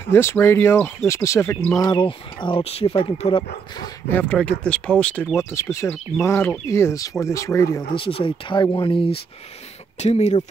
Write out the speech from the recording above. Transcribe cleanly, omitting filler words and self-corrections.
This radio, this specific model, I'll see if I can put up after I get this posted what the specific model is for this radio. This is a Taiwanese 2 meter.